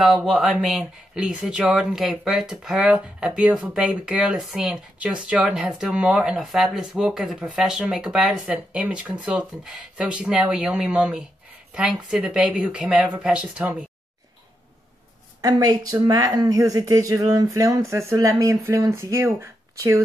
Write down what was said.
All what I mean. Lisa Jordan gave birth to Pearl, a beautiful baby girl is seen. Just Jordan has done more in her fabulous work as a professional makeup artist and image consultant, so she's now a yummy mummy. Thanks to the baby who came out of her precious tummy. I'm Rachel Martin, who's a digital influencer, so let me influence you. Choose.